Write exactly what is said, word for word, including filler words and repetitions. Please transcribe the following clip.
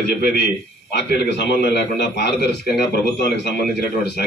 చెప్పేది పార్టీలకు సంబంధం లేకుండా పారదర్శకంగా ప్రభుత్వానికి సంబంధించినటువంటి.